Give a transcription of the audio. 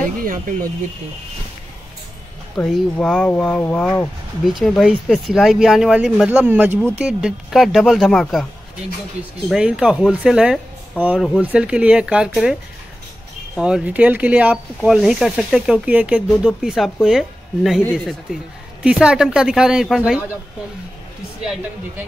यहाँ पे मजबूती। भाई वाह वाह वाह, बीच में भाई इस पे सिलाई भी आने वाली, मतलब मजबूती का डबल धमाका। एक दो पीस की। भाई इनका होलसेल है और होलसेल के लिए कार करें और रिटेल के लिए आप कॉल नहीं कर सकते क्योंकि एक एक दो दो पीस आपको ये नहीं दे सकते। तीसरा आइटम क्या दिखा रहे हैं इरफान भाई? आज आपको हम तीसरी आइटम दिखाएंगे।